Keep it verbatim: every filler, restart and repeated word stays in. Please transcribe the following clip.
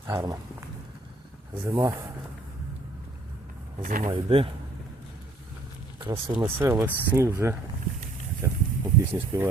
Гарно. Зима. Зима йде. Красу несе, але сніг вже. Хоча у пісні співає.